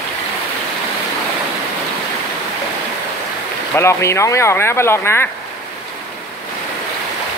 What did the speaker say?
บลอกหนีน้องไม่ออกนะบลอกนะ